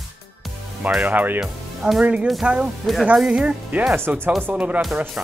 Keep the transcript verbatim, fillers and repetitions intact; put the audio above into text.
Mario, how are you? I'm really good, Kyle. Good Yeah. to have you here. Yeah, so tell us a little bit about the restaurant.